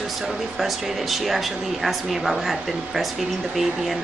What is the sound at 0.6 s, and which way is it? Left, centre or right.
Speech, centre.